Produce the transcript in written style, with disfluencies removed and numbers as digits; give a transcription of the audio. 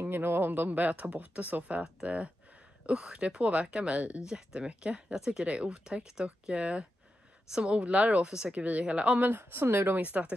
Och om de börjar ta bort det så, för att usch, det påverkar mig jättemycket. Jag tycker det är otäckt och som odlare då försöker vi hela, ja men som nu då min strategi.